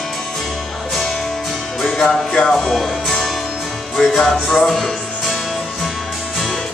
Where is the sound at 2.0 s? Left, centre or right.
Centre.